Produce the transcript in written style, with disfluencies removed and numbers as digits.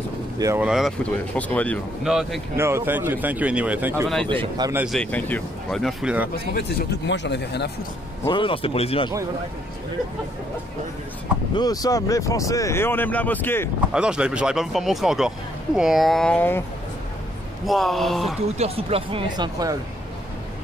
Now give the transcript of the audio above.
Et on a rien à foutre, ouais. Je pense qu'on va libre. No, thank you. No, thank you, thank you anyway. Thank you. Have a nice day. Have a nice day, thank you. J'aurais bien foulé là. Parce qu'en fait, c'est surtout que moi, j'en avais rien à foutre. Ouais, non, c'était pour les images. Ouais, voilà. Nous sommes les Français et on aime la mosquée. Ah non, je l'aurais pas même pas montré encore. Wow. Wow. Cette hauteur sous plafond, c'est incroyable.